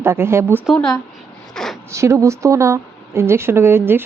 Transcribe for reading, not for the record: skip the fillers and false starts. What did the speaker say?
তাকে হ্যাঁ বুঝতো না, শিরু বুঝতো না ইঞ্জেকশন।